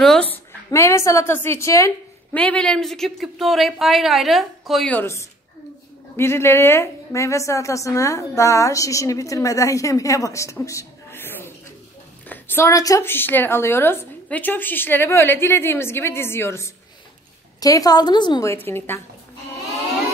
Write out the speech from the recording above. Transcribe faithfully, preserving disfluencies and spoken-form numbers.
Meyve salatası için meyvelerimizi küp küp doğrayıp ayrı ayrı koyuyoruz. Birileri meyve salatasını daha şişini bitirmeden yemeye başlamış. Sonra çöp şişleri alıyoruz ve çöp şişleri böyle dilediğimiz gibi diziyoruz. Keyif aldınız mı bu etkinlikten?